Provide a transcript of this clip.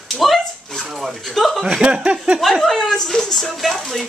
What? There's no water here. Why do I always lose it so badly?